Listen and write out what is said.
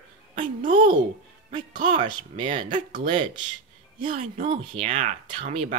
I know! My gosh, man, that glitch. Yeah, I know. Yeah, tell me about